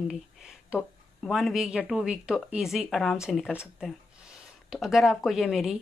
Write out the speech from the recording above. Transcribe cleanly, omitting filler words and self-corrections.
तो 1 वीक या 2 वीक तो इजी आराम से निकल सकता है। तो अगर आपको ये मेरी